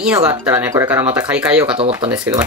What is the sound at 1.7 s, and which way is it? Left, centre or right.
Speech, centre.